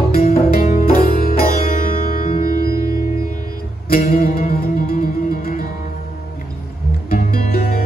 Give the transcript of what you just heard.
(no speech)